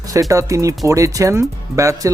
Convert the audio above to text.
সেটা তিনি পড়েছেন।